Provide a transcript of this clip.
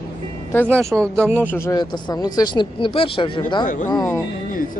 Та я знаю, що давно ж вже це сам. Ну це ж не перше вже, да? Не перше, ні, це.